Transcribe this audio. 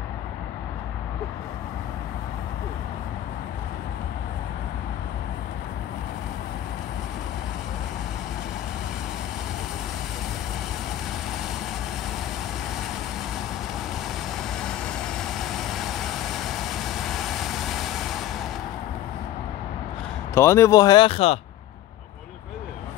Toni, woher?